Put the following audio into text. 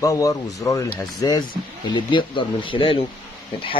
Power وزرار الهزاز اللي بنقدر من خلاله نتحكم.